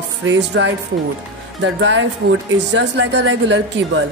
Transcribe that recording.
Freeze-dried food. The dry food is just like a regular kibble.